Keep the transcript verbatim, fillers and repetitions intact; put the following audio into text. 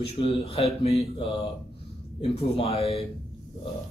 Which will help me uh, improve my uh,